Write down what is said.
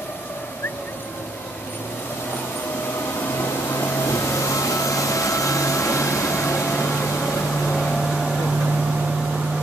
(no speech)